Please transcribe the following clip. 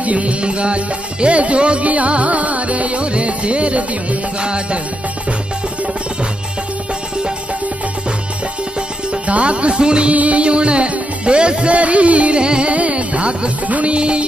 दूंगा, ए जोगिया रे यो रे शेर दूंगा। धाक सुनी उन देसरी रे, धाक सुनी।